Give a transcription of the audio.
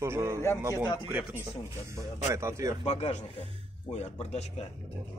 Тоже на бонку крепится. Сумки, это от верхней. От багажника. Ой, от бардачка.